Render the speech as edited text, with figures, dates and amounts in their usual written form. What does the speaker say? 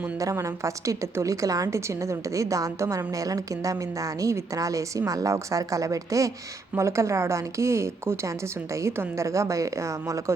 ముందర మనం ఫస్ట్ ఇట్ట తొలిక లాంటి చిన్నది ఉంటుంది, దాంతో మనం నేలను కింద మింద అని విత్తనాలు వేసి మళ్ళీ ఒకసారి కలబెడితే మొలకలు రావడానికి ఎక్కువ ఛాన్సెస్ ఉంటాయి, తొందరగా మొలక.